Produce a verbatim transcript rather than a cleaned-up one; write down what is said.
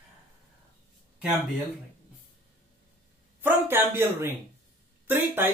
Cambial ring. From cambial ring, three types.